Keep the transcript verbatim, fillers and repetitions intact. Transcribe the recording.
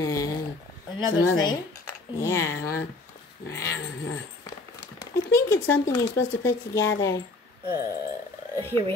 Another thing? Yeah. I think it's something you're supposed to put together. Uh, here we